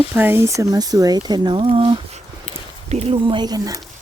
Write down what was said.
ไผสมาสวยแท้เนาะ ปิดหลุมไว้กันนะ